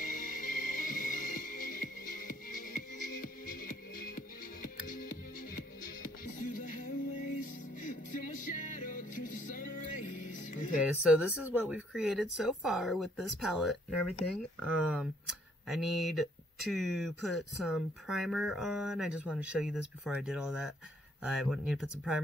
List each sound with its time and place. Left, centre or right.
0.0 s music: left
6.4 s music: left
11.1 s speech: centre